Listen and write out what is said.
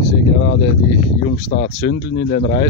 Ich sehe gerade die Jungs da zündeln in den Reis.